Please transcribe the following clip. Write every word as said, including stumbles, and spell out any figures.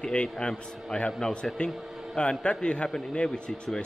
Eight amps I have now setting, and that will happen in every situation.